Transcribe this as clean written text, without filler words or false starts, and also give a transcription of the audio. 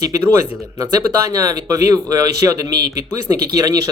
Ці підрозділи? На це питання відповів ще один мій підписник, який раніше.